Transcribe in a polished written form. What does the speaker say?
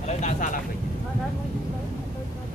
ឥឡូវដើរសារឡើងវិញ។